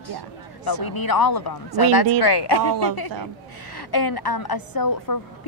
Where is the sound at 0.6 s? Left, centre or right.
Left.